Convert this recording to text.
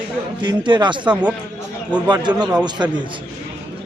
তিনটে রাস্তা মোট করবার জন্য ব্যবস্থা নিয়েছি।